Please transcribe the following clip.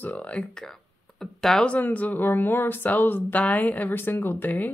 Like thousands or more cells die every single day.